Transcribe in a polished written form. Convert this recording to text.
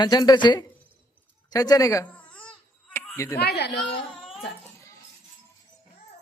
छान छान ड्रेस आहे, छान छान आहे का? घेते ना. काय झालं? चल.